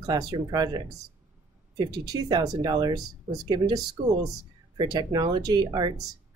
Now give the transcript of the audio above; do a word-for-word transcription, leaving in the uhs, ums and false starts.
Classroom projects. fifty-two thousand dollars was given to schools for technology, arts,